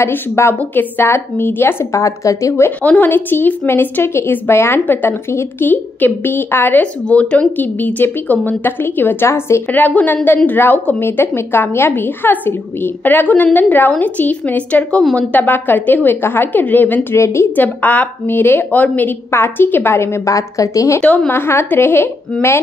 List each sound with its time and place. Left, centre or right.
0.0 s a woman's voice: left
1.9 s a woman's voice: left
2.8 s a woman's voice: left
7.1 s a woman's voice: left
9.7 s a woman's voice: left
17.1 s a woman's voice: left
17.6 s a woman's voice: left
20.3 s a woman's voice: left
21.3 s a woman's voice: left